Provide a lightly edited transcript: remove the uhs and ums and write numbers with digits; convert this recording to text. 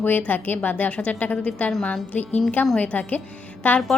হয়ে থাকে বা 10,000 টাকা যদি তার মান্থলি ইনকাম হয়ে থাকে, তারপর।